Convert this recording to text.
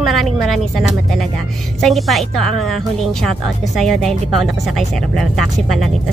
Maraming maraming salamat talaga. So hindi pa ito ang huling shoutout ko sa'yo dahil di pa ako nakasakay sa aeroplano. Taxi pa lang ito.